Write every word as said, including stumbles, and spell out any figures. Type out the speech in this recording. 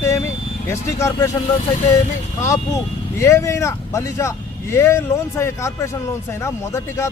ఏమి, ST corporation loans అయితే ఏమి, కాపు ఏవైనా, బలిజ ఏ లోన్స్ అయినా, కార్పొరేషన్ లోన్స్ అయినా మొదటిగా.